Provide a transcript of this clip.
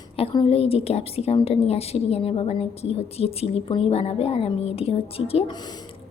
এখন হলো এই যে ক্যাপসিকামটা নিয়ে আসে রিয়ানের বাবা, নাকি হচ্ছে গিয়ে চিলি পনির বানাবে। আর আমি এদিকে হচ্ছে গিয়ে